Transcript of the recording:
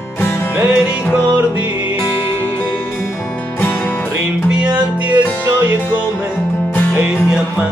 Nei ricordi, rimpianti e gioie come le diamanti.